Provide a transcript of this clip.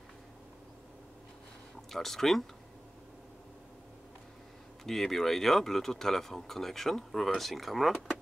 Touchscreen, DAB radio, Bluetooth telephone connection, reversing camera.